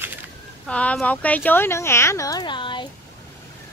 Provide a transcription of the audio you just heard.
Rồi một cây chuối nữa ngã nữa rồi.